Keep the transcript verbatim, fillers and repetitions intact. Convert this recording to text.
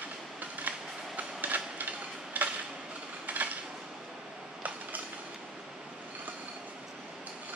(no speech)